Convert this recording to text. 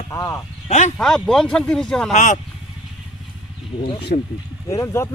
হ্যাঁ। হ্যাঁ, বম শান্তি বেশি হয় না। হ্যাঁ। এরকম যত্ন।